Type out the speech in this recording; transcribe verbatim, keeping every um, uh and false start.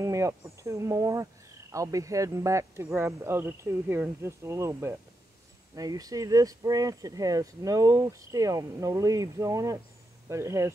Me up for two more. I'll be heading back to grab the other two here in just a little bit. Now you see this branch, it has no stem, no leaves on it, but it has